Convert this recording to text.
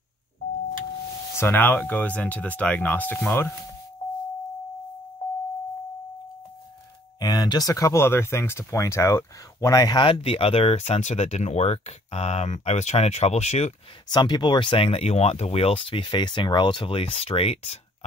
So now it goes into this diagnostic mode. And just a couple other things to point out. When I had the other sensor that didn't work, I was trying to troubleshoot. Some people were saying that you want the wheels to be facing relatively straight.